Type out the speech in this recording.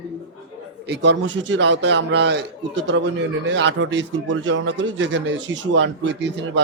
এই কর্মসূচির আওতায় আমরা উত্তর তারাবুনিয়া ইউনিয়নে 18টি স্কুল পরিচালনা করি, যেখানে শিশু 1, 2, 3 শ্রেণীর।